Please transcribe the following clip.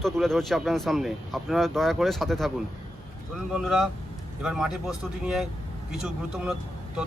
তুলে ধরছি আপনাদের সামনে, আপনারা দয়া করে সাথে থাকুন। চলুন বন্ধুরা, এবার মাটি প্রস্তুতি নিয়ে কিছু গুরুত্বপূর্ণ তথ্য।